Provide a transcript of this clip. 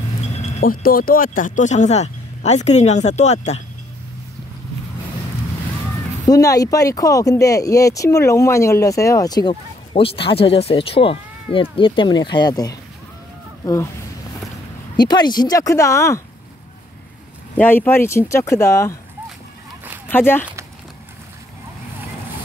또 왔다. 또 장사. 아이스크림 장사 또 왔다. 누나 이빨이 커. 근데 얘 침을 너무 많이 흘려서요. 지금 옷이 다 젖었어요. 추워. 얘 때문에 가야 돼. 이파리 진짜 크다. 야, 이파리 진짜 크다. 가자.